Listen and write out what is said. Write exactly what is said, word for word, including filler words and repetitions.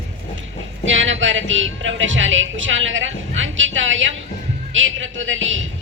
ಜ್ಞಾನಭಾರತಿ ಪ್ರೌಢಶಾಲೆ ಕುಶಾಲನಗರ, ಅಂಕಿತಾ ಎಂ ನೇತೃತ್ವದಲ್ಲಿ.